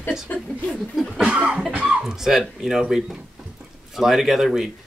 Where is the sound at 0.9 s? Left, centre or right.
Centre.